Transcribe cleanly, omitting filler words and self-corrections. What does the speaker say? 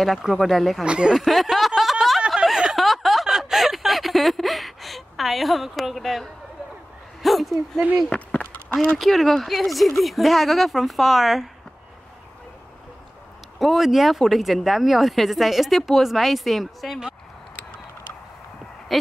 यसलाई क्रोकोडाइलले खान्थ्यो। आयो अब crocodile. Let me. आयो के गरेको? देखाएको क्या फ्रम फार। ओ यहाँ फोटो खिच्यो भने दामी आउँदो रहेछ चाहिँ यस्तै पोजमा है सेम। सेम।